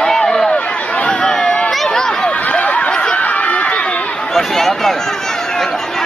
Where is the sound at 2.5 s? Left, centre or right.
Left.